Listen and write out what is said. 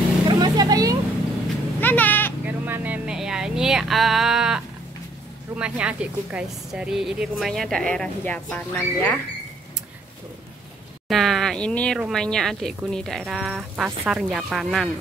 Ke rumah siapa, Ying? Nenek. Ke rumah nenek ya. Ini rumahnya adikku guys. Jadi ini rumahnya daerah Japanan ya. Nah, ini rumahnya adikku nih, daerah Pasar Japanan.